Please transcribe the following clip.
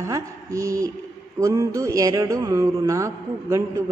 ಈ 1 2 3 4 ಗಂಟುಗಳು.